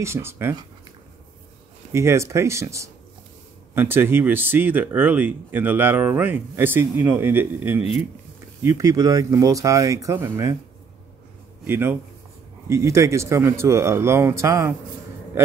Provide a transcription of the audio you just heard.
Patience, man. He has patience until he received the early in the latter rain. And see, you know, and you people think the Most High ain't coming, man. You know, you think it's coming to a long time.